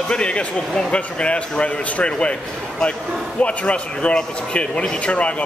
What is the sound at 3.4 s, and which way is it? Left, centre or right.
Speech, left.